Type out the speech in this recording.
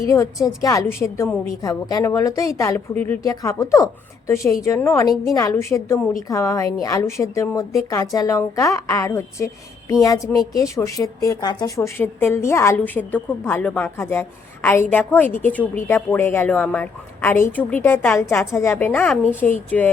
হচ্ছে আজকে আলু সেদ্ধ মুড়ি খাবো। কেন বলো তো, এই তাল ফুলুরিটা খাবো তো, তো সেই জন্য অনেক দিন আলু সেদ্ধ মুড়ি খাওয়া হয়নি। আলু সেদ্ধর মধ্যে কাঁচা লঙ্কা আর হচ্ছে পেঁয়াজ মেখে সর্ষের তেল, কাঁচা সর্ষের তেল দিয়ে আলু সেদ্ধ খুব ভালো মাখা যায়। আর এই দেখো এইদিকে চুবড়িটা পড়ে গেল আমার। আর এই চুবড়িটায় তাল চাছা যাবে না, আমি সেই